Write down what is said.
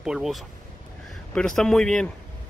Polvoso. Pero está muy bien.